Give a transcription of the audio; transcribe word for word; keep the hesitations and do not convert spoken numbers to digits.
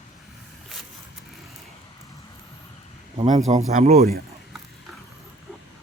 ประมาณสองสามโลเนี่ย